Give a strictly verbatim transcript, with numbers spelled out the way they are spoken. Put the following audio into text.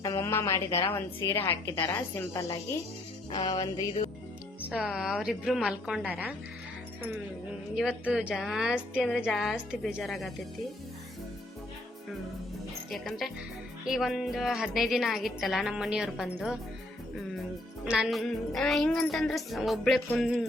ನಮ್ಮಮ್ಮ ಮಾಡಿದಾರ, ಒಂದು ಸೀರೆ ಹಾಕಿದಾರ ಸಿಂಪಲ್ ಆಗಿ ಒಂದು ಇದು. ಸೊ ಅವರಿಬ್ರು ಮಲ್ಕೊಂಡಾರ. ಹ್ಮ್, ಇವತ್ತು ಜಾಸ್ತಿ ಅಂದರೆ ಜಾಸ್ತಿ ಬೇಜಾರಾಗತೈತಿ. ಹ್ಮ್, ಯಾಕಂದರೆ ಈಗ ಒಂದು ಹದಿನೈದು ದಿನ ಆಗಿತ್ತಲ್ಲ ನಮ್ಮ ಮನೆಯವ್ರು ಬಂದು. ನಾನು ಹಿಂಗಂತಂದ್ರೆ ಒಬ್ಬಳೇ ಕುನ್.